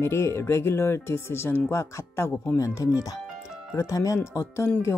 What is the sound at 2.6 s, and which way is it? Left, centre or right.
Speech, left.